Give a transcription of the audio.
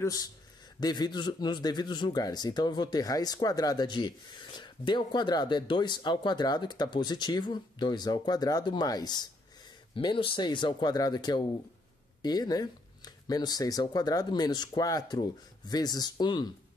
Nos devidos lugares. Então, eu vou ter raiz quadrada de d ao quadrado é 2 ao quadrado, que está positivo, 2 ao quadrado, mais menos 6 ao quadrado, que é o e, né? Menos 6 ao quadrado, menos 4 vezes 1.